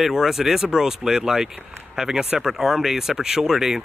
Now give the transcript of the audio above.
Whereas it is a bro split, like having a separate arm day, a separate shoulder day and